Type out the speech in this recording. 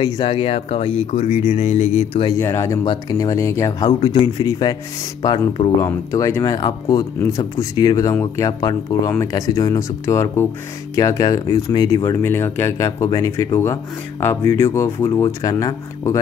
Guys आ गया आपका भाई एक और वीडियो नहीं लेके। तो गाइस यार आज हम बात करने वाले हैं कि आप how to join Free Fire partner program। तो गाइस मैं आपको सब कुछ रियल बताऊंगा कि आप पार्टनर प्रोग्राम में कैसे ज्वाइन हो सकते हो और आपको क्या क्या उसमें रिवॉर्ड मिलेगा, क्या क्या आपको बेनिफिट होगा। आप वीडियो को फुल वॉच करना। और।